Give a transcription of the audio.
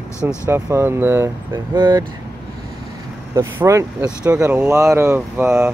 And stuff on the hood. The front has still got a lot of